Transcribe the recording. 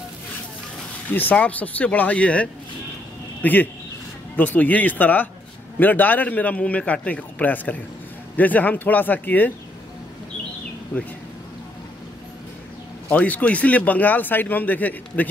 ये सांप सबसे बड़ा ये है। देखिए दोस्तों, ये इस तरह मेरा डायरेक्ट मेरा मुंह में काटने का प्रयास करेगा। जैसे हम थोड़ा सा किए, देखिए, और इसको इसीलिए बंगाल साइड में हम देखें, देखिए।